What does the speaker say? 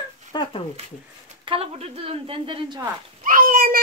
ད་དང་ཁ་ལ་པུ་ཏུ་ཏུ་ཏན་ཏན་རིན་ཆ།